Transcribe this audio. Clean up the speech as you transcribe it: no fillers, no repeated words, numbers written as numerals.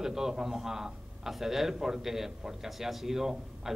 Que todos vamos a ceder porque así ha sido a